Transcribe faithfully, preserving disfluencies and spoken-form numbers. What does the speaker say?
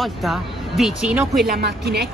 Volta, vicino a quella macchinetta.